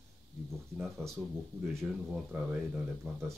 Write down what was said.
Du Burkina Faso, beaucoup de jeunes vont travailler dans les plantations.